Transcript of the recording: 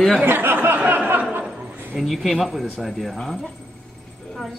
Yeah. And you came up with this idea, huh? Yeah. I